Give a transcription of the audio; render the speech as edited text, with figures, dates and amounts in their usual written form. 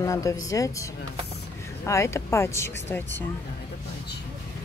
Надо взять. А, это патчи, кстати. Да, это патчи.